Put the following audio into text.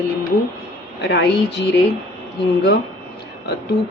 लिंबू, राई, जिरे, हिंग, तूप.